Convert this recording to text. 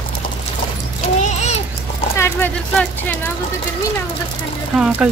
आज वेदर तो अच्छा है, ना ज़्यादा गर्मी ना ज़्यादा ठंड। हाँ, कल।